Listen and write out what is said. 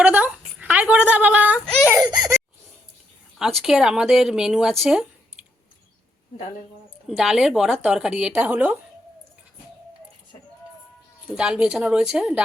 করে দাও, হাই করে দাও বাবা। আজকের আমাদের মেনু আছে ডালের বড়ার তরকারি। এটা হলো ডাল ভেজানো রয়েছে।